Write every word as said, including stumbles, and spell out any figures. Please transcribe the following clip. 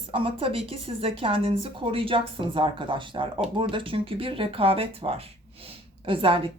Ama tabii ki siz de kendinizi koruyacaksınız arkadaşlar. Burada çünkü bir rekabet var. Özellikle.